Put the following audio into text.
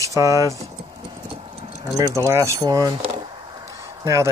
Five. I removed the last one. Now the